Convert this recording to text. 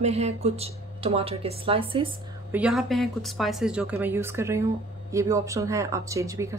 में है कुछ टमाटर के स्लाइसेस और यहाँ पे हैं कुछ स्पाइसेस जो कि मैं यूज़ कर रही हूँ। ये भी ऑप्शनल है, आप चेंज भी कर।